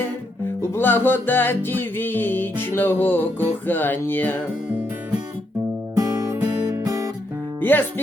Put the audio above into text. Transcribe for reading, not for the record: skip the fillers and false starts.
У благодаті вічного кохання. Я.